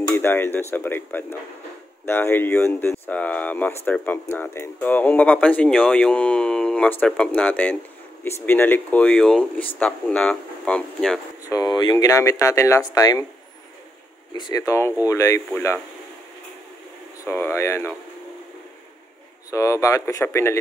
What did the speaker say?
Hindi dahil dun sa brake pad, no? Dahil yun dun sa master pump natin. So, kung mapapansin nyo, yung master pump natin is binalik ko yung stock na pump niya. So, yung ginamit natin last time is itong kulay pula. So, ayan, no. So, bakit ko siya pinalit?